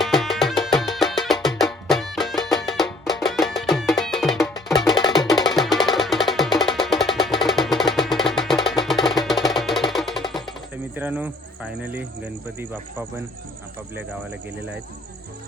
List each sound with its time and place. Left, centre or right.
0.0 s music: centre
10.9 s speech: centre